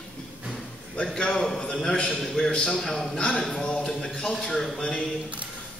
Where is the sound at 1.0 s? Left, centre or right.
Left.